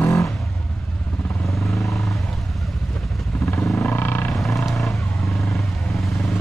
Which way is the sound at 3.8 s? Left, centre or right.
Left.